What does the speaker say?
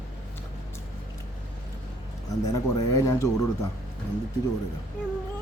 നന്ദേനെ കുറേ ഞാൻ ചോറ് കൊടുത്താ, നന്ദിക്ക് ചോറ് തരാം.